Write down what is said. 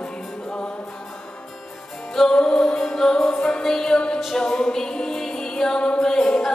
You are. Blow, blow from the Okeechobee all the way.